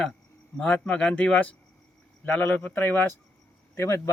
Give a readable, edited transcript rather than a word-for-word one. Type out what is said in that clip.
મહાત્મા ગાંધીવાસ, લાલા લજપતરાય વાસ તેમજ